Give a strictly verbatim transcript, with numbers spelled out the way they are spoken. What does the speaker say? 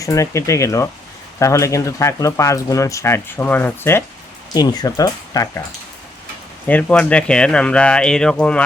শূন্য কেটে গেল, তাহলে কিন্তু থাকলো পাঁচ গুণন ষাট সমান হচ্ছে তিনশত টাকা। এরপর দেখেন আমরা এইরকম।